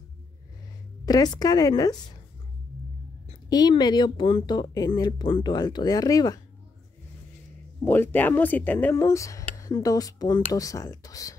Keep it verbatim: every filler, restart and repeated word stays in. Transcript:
Tres cadenas y medio punto en el punto alto de arriba. Volteamos y tenemos dos puntos altos.